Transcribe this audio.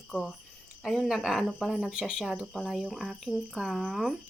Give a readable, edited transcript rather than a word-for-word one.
Ko. Ayun, nag-aano pala, nagsashadow pala yung aking cam.